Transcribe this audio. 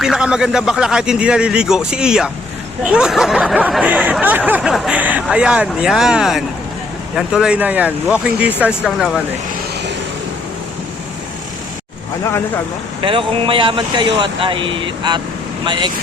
Pinakamaganda bakla kahit hindi naliligo, si Iya. Ayan, yan. Yan, tuloy na yan. Walking distance lang naman eh. Ano sabi mo? Pero kung mayaman kayo at may